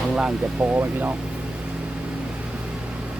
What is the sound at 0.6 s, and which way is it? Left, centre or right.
Speech, right.